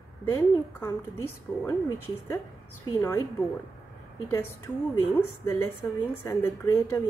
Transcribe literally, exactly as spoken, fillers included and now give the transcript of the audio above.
Then you come to this bone, which is the sphenoid bone. It has two wings, the lesser wings and the greater